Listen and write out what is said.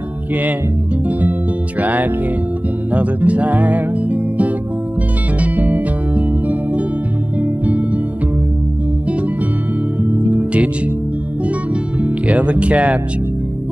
Again, try again another time. Did you ever capture?